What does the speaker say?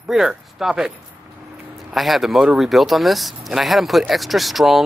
Breeder, stop it. I had the motor rebuilt on this, and I had him put extra strong